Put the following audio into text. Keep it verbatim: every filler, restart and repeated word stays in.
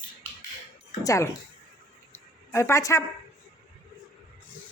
ચાલો, હવે પાછા.